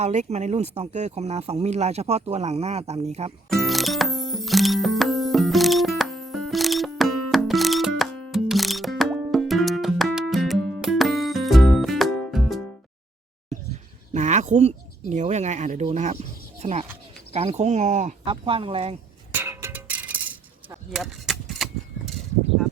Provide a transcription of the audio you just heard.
เล็กมาในรุ่น Stronger ความหนา 2 มิลลายเฉพาะตัวหลังหน้าตามนี้ครับ หนาคุ้มเหนียวยังไงอ่ะเดี๋ยวดูนะครับลักษณะการโค้งงออัพคว้างแรงๆเหยียบ ครับ